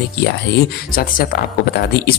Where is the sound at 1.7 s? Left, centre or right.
Left.